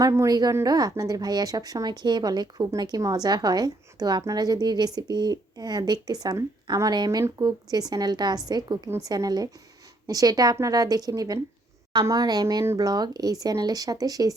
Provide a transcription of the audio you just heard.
আমার মুড়িঘণ্ট আপনাদের ভাইয়া সব সময় খেয়ে বলে খুব নাকি মজা হয়। তো আপনারা যদি রেসিপি দেখতে চান, আমার MN cook যে চ্যানেলটা আছে কুকিং চ্যানেলে, সেটা আপনারা দেখে নেবেন। আমার MN blog এই চ্যানেলের সাথে সেই।